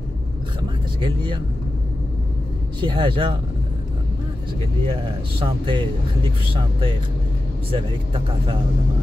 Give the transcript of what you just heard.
ما عرفتش قال لي شي حاجة، ما عرفتش قال لي ال chantier، خليك في ال chantier، بزاف عليك الثقافة ولا ما.